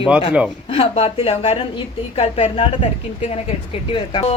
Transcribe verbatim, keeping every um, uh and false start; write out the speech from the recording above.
ബാത്തിലാവും. ബാത്തിലാവും. കാരണം ഈ ഈ ക- പെരുന്നാളുടെ തിരക്ക് എനിക്ക് ഇങ്ങനെ കെട്ടി വെക്കാം.